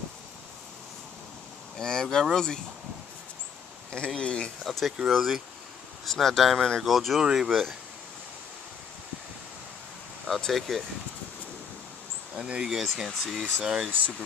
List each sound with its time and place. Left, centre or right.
1.8 s speech: centre
3.9 s speech: centre
4.6 s speech: centre
10.2 s speech: centre
12.4 s speech: centre
12.7 s speech: centre